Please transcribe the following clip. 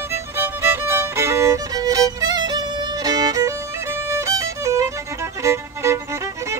(no speech)